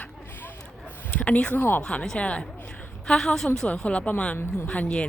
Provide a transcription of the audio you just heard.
อันนี้คือหอบค่ะ ไม่ใช่อะไร ค่าเข้าชมสวนคนละประมาณ 1,000 เยน